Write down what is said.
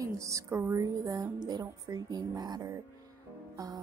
Screw them. They don't freaking matter.